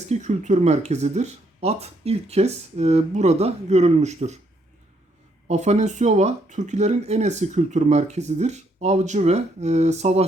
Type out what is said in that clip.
Eski kültür merkezidir. At ilk kez burada görülmüştür. Afanasyova Türklerin en eski kültür merkezidir. Avcı ve savaş.